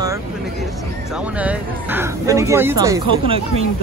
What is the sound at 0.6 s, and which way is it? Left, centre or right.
Speech, centre.